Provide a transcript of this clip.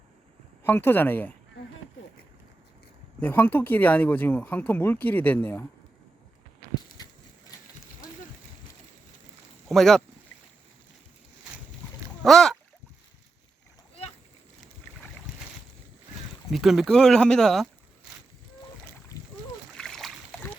황토잖아 이게. 어, 황토. 네, 황토길이 아니고 지금 황토 물길이 됐네요. Oh my god. 아! 미끌미끌합니다.